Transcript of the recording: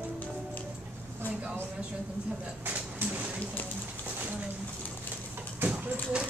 I think all national anthems have that kind of song.